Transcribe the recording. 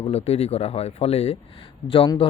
গুলো তৈরি করা হয়। ফলে জং।